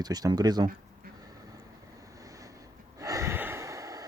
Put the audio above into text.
Coś tam gryzą.